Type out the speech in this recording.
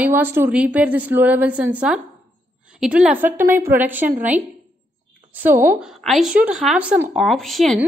Hours to repair this low level sensor? It will affect my production, right? So I should have some option.